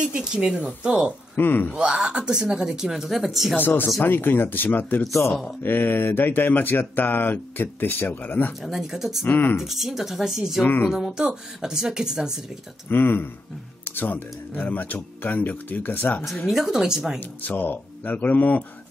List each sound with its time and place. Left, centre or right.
0.0 s speech: centre
1.3 s speech: left
1.8 s speech: centre
3.5 s speech: left
5.0 s a man's voice: left
5.6 s speech: left
8.5 s speech: centre
9.2 s speech: left
9.7 s speech: centre
10.6 s speech: left
10.9 s speech: centre
12.8 s speech: left
16.4 s speech: centre
17.2 s speech: left